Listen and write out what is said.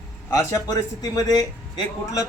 अशा परिस्थितीमध्ये एक कुठलं